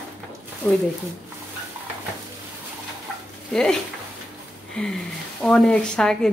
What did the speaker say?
ওই দেখুন অনেক শাক।